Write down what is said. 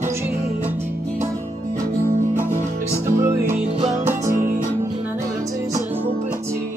Žít. Nech si to projít palicí, a nevracej se s opicí.